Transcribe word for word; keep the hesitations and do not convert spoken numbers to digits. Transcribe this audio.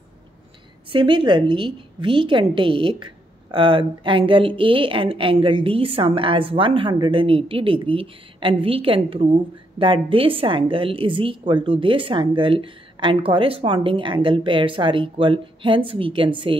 Similarly, we can take uh, angle A and angle D sum as one hundred eighty degree, and we can prove that this angle is equal to this angle and corresponding angle pairs are equal. Hence, we can say